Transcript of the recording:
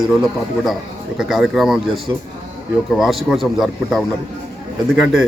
రోజుల పాటు కూడా ఈ యొక్క కార్యక్రమాలు చేస్తూ ఈ యొక్క వార్షికోత్సవం జరుపుకుంటూ ఉన్నారు. ఎందుకంటే.